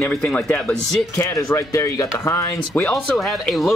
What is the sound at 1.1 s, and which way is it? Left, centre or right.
Speech, left.